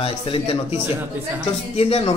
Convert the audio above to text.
Excelente noticia. Entonces tiende a